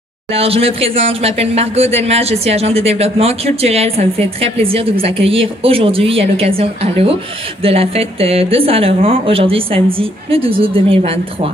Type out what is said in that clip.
Alors, je me présente, je m'appelle Margot Delmas, je suis agente de développement culturel. Ça me fait très plaisir de vous accueillir aujourd'hui à l'occasion, allô, de la fête de Saint-Laurent, aujourd'hui samedi le 12 août 2023.